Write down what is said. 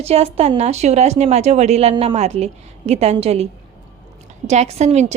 असताना शिवराजने माझ्या वडिलांना मारले. गीतांजली. जॅक्सन.